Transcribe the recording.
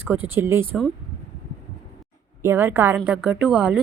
Chillies ఎవరి కారం తగ్గట్టు వాళ్ళు.